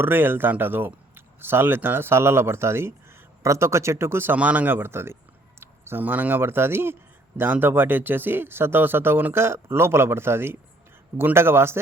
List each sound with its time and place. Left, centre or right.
0.0 s speech: right
4.4 s a man's voice: right
5.5 s a sound: right
6.0 s a man's voice: right